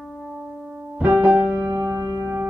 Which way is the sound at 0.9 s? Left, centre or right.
Right.